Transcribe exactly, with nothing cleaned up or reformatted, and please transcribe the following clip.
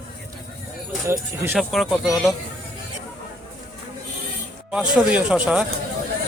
হিসাব করা কত হলো? পাঁচশো দিয়ে শশা।